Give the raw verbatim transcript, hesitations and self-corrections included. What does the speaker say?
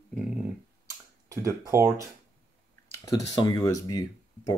um, to the port, to the some U S B port.